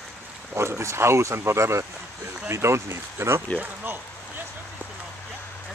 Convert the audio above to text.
Also this house and whatever we don't need, you know? Yeah.